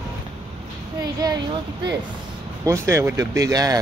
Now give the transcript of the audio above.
Hey, Daddy, look at this. What's that with the big eyes?